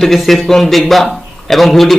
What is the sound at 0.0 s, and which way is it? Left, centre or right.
Speech, centre.